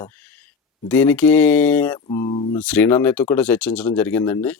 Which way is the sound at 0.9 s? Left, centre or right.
Centre.